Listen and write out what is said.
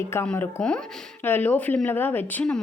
அடிக்காமல் இருக்கும். லோ ஃப்ளேமில் தான் வச்சு நம்ம.